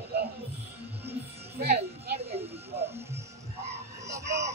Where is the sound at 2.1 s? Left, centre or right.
Right.